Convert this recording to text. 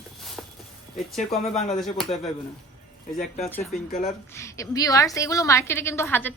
এর চেয়ে কমে বাংলাদেশে কোথায় পাবে না। এই যে একটা আছে pink colour. Viewers, এগুলো মার্কেটে কিন্তু হাজার।